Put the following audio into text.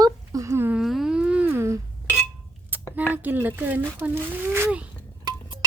บอื้อหือ น่ากินเหลือเกินทุกคนเอ้ย